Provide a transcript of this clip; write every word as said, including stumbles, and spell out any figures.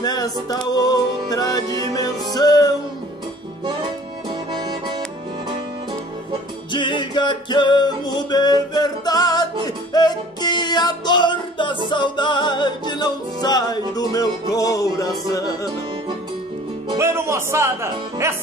Nesta outra dimensão. Diga que amo de verdade e que a dor da saudade não sai do meu coração. Bueno, moçada, essa